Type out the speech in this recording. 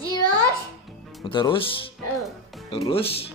دي روش. وده روش؟ آه. الروش.